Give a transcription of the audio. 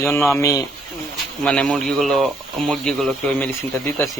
জন্য আমি মানে মুরগিগুলোকে ওই মেডিসিনটা দিতেছি।